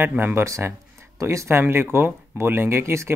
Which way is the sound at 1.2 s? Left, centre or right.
Right.